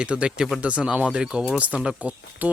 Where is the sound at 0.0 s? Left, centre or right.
Centre.